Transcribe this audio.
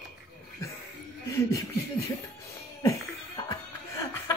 Et puis,